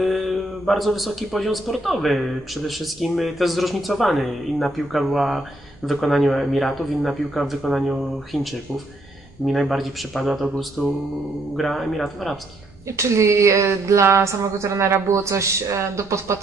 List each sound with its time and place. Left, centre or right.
0.0 s a man's voice: centre
9.5 s a man's voice: centre
12.9 s speech: right